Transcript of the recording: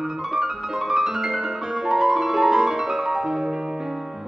(no speech)